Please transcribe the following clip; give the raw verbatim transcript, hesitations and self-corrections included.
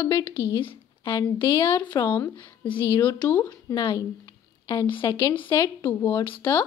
Bit keys and they are from zero to nine, and second set towards the